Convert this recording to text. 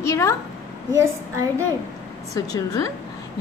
Ira? Yes, I did. So children,